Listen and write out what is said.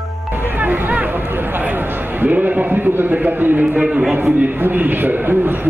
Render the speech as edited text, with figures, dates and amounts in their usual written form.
Mais voilà parti pour cette quatrième épreuve du Grand Prix des Pouliches. 12.